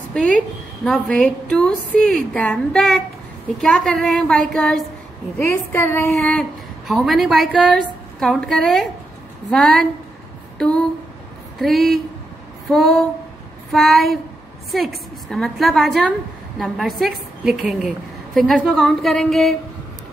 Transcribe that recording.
Speed, now wait to see them back. ये क्या कर रहे हैं बाइकर्स? ये रेस कर रहे हैं। How many bikers? Count करें, 1 2 3 4 5 6। इसका मतलब आज हम नंबर 6 लिखेंगे। फिंगर्स को काउंट करेंगे।